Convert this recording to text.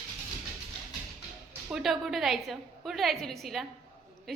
कुठं कुठं जायचं? कुठं जायचं लुसीला?